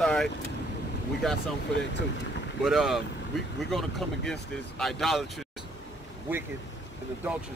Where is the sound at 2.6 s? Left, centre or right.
Centre.